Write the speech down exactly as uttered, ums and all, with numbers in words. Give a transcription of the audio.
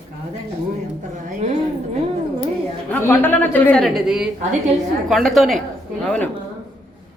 కాదండి, అసలు ఎంత రాయి, ఎంత పెద్దది ఒకే ఆ, కొండలోనే చేశారండి ఇది. అదే తెలుసు. కొండతోనే, అవును.